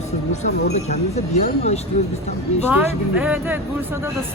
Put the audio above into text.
Siz Bursa'nın orada kendinize bir yer mi açtınız? Biz tam işte Var, bilmiyoruz. Evet, Bursa'da da.